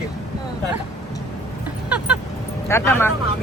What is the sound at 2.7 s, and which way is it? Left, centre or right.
Speech, centre.